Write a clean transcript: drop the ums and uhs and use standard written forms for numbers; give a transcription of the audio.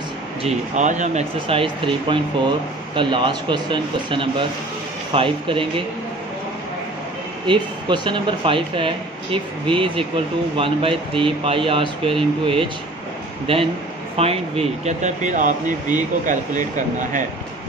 जी, आज हम एक्सरसाइज 3.4 का last question, question number 5 करेंगे। If question number 5 है, if v is equal to 1/3 pi r square into h, then find v। कहता है फिर आपने v को कैलकुलेट करना है।